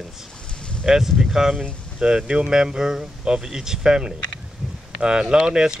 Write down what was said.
As becoming the new member of each family. Now let's